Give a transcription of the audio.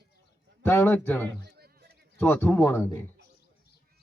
ત્રણ જ જણા, ચોથું મોણા નહીં.